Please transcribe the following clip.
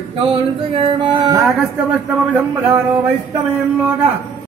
నాగశ్చ పృష్టమవిధం వదానో వైష్ణవేం లోక.